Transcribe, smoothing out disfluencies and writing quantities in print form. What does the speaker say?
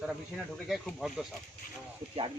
তারা বিছানা ঢুকে যায়, খুব ভদ্র সাপ।